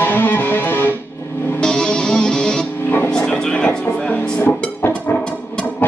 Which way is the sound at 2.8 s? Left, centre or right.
Left.